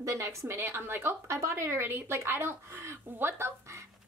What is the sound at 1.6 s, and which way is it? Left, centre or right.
Speech, right.